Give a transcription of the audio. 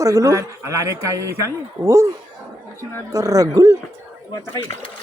Karagul, o. Ala ne kaya, kaya. O. Karagul.